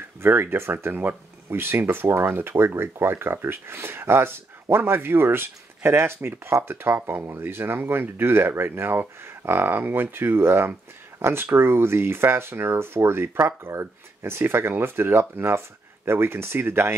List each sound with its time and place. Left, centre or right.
0.2 s speech: right